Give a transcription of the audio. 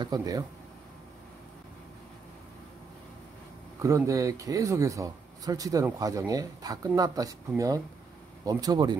할 건데요. 그런데 계속해서 설치되는 과정에 다 끝났다 싶으면 멈춰버리는.